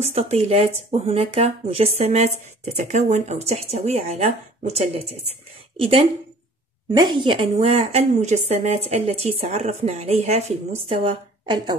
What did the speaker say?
مستطيلات، وهناك مجسمات تتكون أو تحتوي على مثلثات. إذن ما هي أنواع المجسمات التي تعرفنا عليها في المستوى الأول؟